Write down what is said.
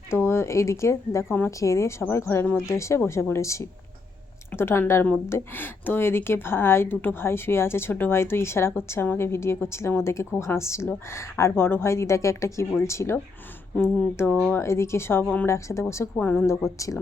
তো এইদিকে দেখো আমরা খেয়ে দিয়ে সবাই ঘরের মধ্যে এসে বসে পড়েছি তো ঠান্ডার মধ্যে। তো এদিকে ভাই, দুটো ভাই শুয়ে আছে, ছোটো ভাই তো ইশারা করছে আমাকে, ভিডিও করছিলাম, ওদেরকে খুব হাসছিল। আর বড় ভাই দিদাকে একটা কি বলছিল। তো এদিকে সব আমরা একসাথে বসে খুব আনন্দ করছিলাম।